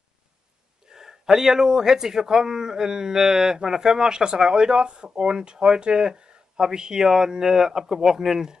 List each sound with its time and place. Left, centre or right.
0.8 s speech: centre